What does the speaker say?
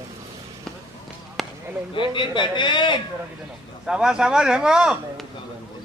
Batting batting. શાબાશ શાબાશ હેમો.